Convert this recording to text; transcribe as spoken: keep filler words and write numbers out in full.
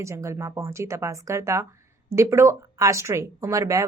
જંગલમાં પહોંચી તપાસ કરતા દીપડો આશરે ઉંમર બે.